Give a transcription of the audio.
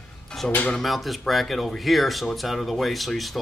So we're going to mount this bracket over here so it's out of the way so you still